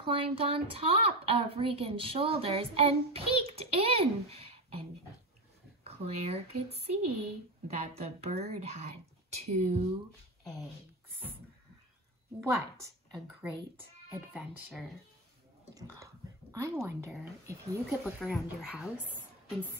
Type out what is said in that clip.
Climbed on top of Regan's shoulders and peeked in. And Claire could see that the bird had 2 eggs. What a great adventure. I wonder if you could look around your house and see.